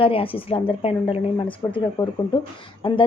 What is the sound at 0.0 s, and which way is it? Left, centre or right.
Speech, left.